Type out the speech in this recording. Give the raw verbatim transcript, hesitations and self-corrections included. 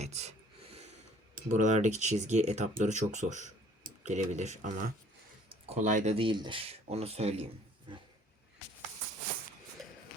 Evet. Buralardaki çizgi etapları çok zor gelebilir ama kolay da değildir. Onu söyleyeyim.